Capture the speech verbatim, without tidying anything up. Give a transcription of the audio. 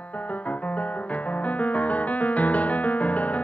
(no speech)